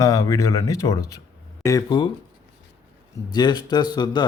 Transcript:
వీడియోలన్నీ చూడవచ్చు. రేపు జ్యేష్ఠ శుద్ధ.